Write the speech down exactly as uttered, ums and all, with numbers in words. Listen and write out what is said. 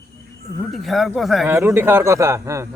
রুটি খাওয়ার কথা। হ্যাঁ, রুটি খাওয়ার কথা, হ্যাঁ।